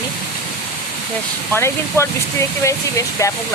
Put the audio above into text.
বেশ অনেকদিন পর বৃষ্টি দেখতে পেয়েছি, বেশ ব্যাপক।